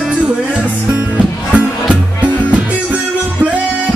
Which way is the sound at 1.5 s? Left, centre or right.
Centre.